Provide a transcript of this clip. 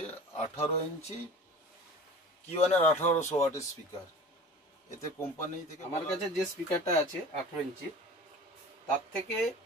18 ইঞ্চি কিওয়ানের 1800 ওয়াটের স্পিকার। এতে কোম্পানি থেকে আমার কাছে যে স্পিকারটা আছে 18 ইঞ্চি, তার থেকে।